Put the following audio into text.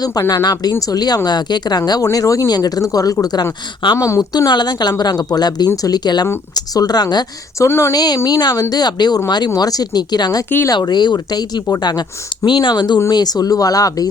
எதுவும் பண்ணானா அப்படின்னு சொல்லி அவங்க கேட்குறாங்க. உடனே ரோஹிணி அங்கிட்டிருந்து குரல் கொடுக்குறாங்க. ஆமாம், முத்துனால தான் கிளம்புறாங்க போல் அப்படின்னு சொல்லி சொல்கிறாங்க. சொன்னோன்னே மீனா வந்து அப்படியே ஒரு மாதிரி முறைச்சிட்டு நிற்கிறாங்க. கீழே ஒரே ஒரு டைட்டில் போட்டாங்க, மீனா வந்து உண்மையை சொல்லுவாளா அப்படின்னு.